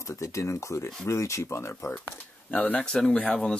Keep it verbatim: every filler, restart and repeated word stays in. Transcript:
That they didn't include it. Really cheap on their part. Now the next item we have on the